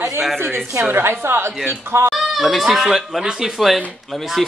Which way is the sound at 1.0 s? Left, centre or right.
Right.